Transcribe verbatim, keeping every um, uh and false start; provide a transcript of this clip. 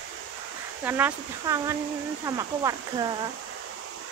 Karena sudah kangen sama keluarga.